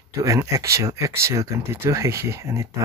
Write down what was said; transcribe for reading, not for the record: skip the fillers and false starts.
To an axial, axial kan tih chu hei hi a ni ta.